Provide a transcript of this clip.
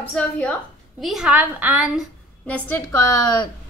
Observe here, we have an nested